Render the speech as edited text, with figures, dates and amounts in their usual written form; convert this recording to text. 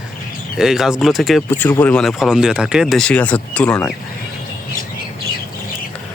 এই গাছগুলো থেকে প্রচুর পরিমাণে ফলন দিয়ে থাকে দেশি গাছের তুলনায়।